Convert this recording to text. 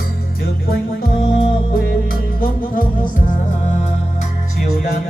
Đường quanh co quên gốc thông già, chiều đang.